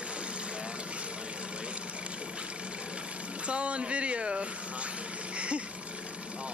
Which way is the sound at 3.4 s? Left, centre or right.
Right.